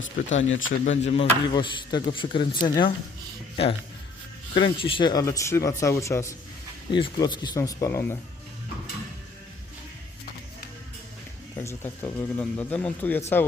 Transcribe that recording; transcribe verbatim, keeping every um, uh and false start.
Pytanie, czy będzie możliwość tego przykręcenia? Nie. Kręci się, ale trzyma cały czas. I już klocki są spalone. Także tak to wygląda. Demontuję całość.